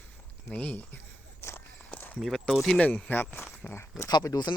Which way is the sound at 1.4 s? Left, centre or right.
Left.